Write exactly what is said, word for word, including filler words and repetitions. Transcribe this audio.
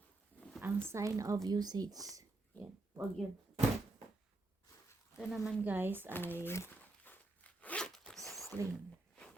Ang sign of usage. Yan. Huwag yun. Ito naman guys ay sling.